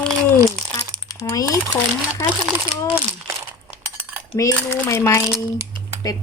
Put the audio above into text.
ผัดหอยขมนะคะท่านผู้ชม เมนูใหม่ๆ